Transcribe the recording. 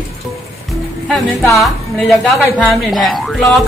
ဟဲ့မင်းသားမလေးယောက်ျားကြိုက်ဖမ်းမနေနဲ့ကလော။